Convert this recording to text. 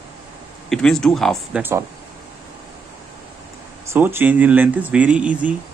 It means do half, that's all. So change in length is very easy.